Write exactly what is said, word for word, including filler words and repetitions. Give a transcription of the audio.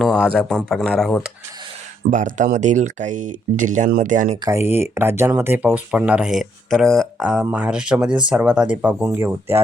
आज आपण बघणार आहोत भारतामधील काही जिल्ह्यांमध्ये आणि काही राज्यांमध्ये पाऊस पडणार आहे. तर महाराष्ट्रामधील सर्वात आधी बघून घेऊ त्या.